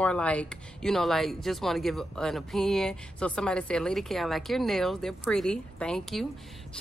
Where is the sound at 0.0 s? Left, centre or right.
Centre.